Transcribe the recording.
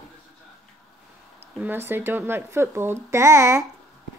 Unless they don't like football. There.